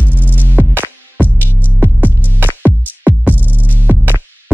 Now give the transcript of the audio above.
(no speech)